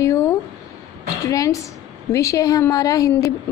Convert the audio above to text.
You students, विषय है हमारा हिंदी।